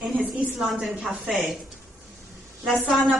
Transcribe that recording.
In his East London cafe. Lassana.